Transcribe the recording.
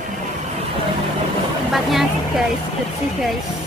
Tempatnya asik guys, bersih guys.